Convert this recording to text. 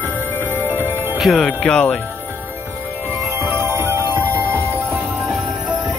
Good golly.